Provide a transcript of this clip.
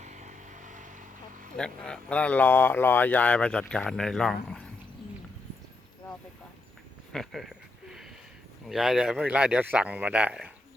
แล้วรอยายมาจัดการในร่อง รอไปก่อน ยายเดี๋ยวไม่ไล่เดี๋ยวสั่งมาได้